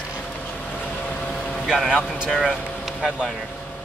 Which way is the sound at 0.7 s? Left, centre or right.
Centre.